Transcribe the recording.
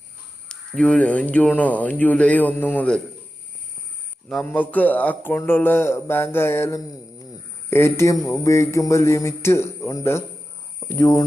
July 1 മുതൽ. നമുക്ക് അക്കൗണ്ടുള്ള ബാങ്കായാലും ATM ഉപയോഗിക്കുമ്പോൾ ലിമിറ്റ് ഉണ്ട്. ജൂൺ.